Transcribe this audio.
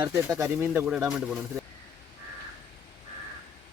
നേരത്തെ ഇട്ട കരിമീനിന്റെ കൂടെ ഇടാൻ വേണ്ടി പോകണം, മനസ്സിലായി?